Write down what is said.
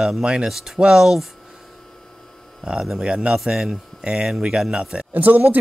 Minus 12. Then we got nothing, and we got nothing. And so the